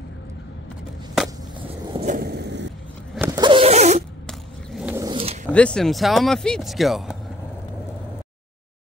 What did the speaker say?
This is how my feet go.